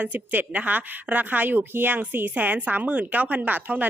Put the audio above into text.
2017 นะคะ ราคาอยู่เพียง 439,000 บาทเท่านั้น